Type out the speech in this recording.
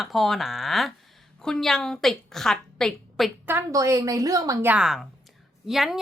พอนะ คุณยังติดขัดติดปิดกั้นตัวเองในเรื่องบางอย่าง ยัน